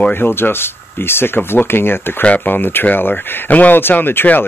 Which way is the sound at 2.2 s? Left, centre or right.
Left.